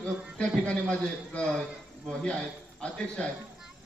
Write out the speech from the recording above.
त्या ठिकाणी माझे हे आहेत, अध्यक्ष आहेत.